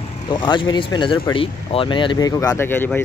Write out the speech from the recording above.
तो आज मेरी इस पर नज़र पड़ी और मैंने अली भाई को कहा था कि अली भाई।